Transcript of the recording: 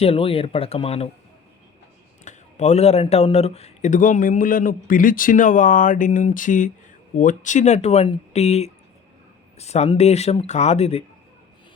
ఏర్పడక మానవు. పౌలు గారు అంటా ఉన్నారు, ఇదిగో మిమ్ములను పిలిచిన వాడి నుంచి వచ్చినటువంటి సందేశం కాదు ఇది.